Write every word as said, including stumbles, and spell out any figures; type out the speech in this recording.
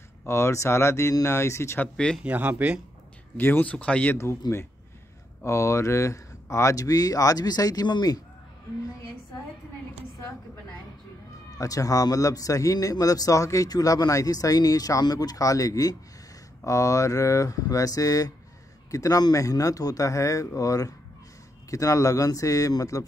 और सारा दिन इसी छत पे यहाँ पे गेहूं सुखाई है धूप में। और आज भी आज भी सही थी मम्मी? नहीं, ऐसा है थी नहीं, लेकिन सह के बनाए हैं चूल्हा। अच्छा हाँ, मतलब सही नहीं, मतलब सह के ही चूल्हा बनाई थी, सही नहीं, शाम में कुछ खा लेगी। और वैसे कितना मेहनत होता है और कितना लगन से मतलब।